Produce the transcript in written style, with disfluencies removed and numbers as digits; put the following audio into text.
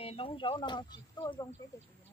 Loob zaub no tsis tuaj zoo thiab ces kuv yuav.